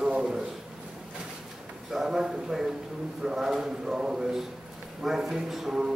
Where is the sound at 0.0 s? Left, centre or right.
Centre.